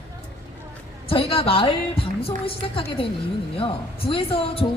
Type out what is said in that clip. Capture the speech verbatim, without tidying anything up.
저희가 마을 방송을 시작하게 된 이유는요. 구에서 좋은